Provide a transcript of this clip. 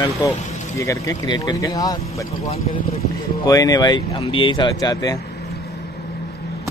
को ये करके क्रिएट करके। यार भगवान करे तरक्की करो। कोई नहीं भाई, हम भी यही सब चाहते हैं।